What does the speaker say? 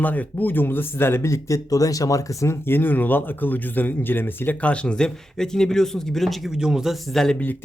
Evet, bu videomuzda sizlerle birlikte Dodensha markasının yeni ürünü olan akıllı cüzdanın incelemesiyle karşınızdayım. Evet, yine biliyorsunuz ki bir önceki videomuzda sizlerle birlikte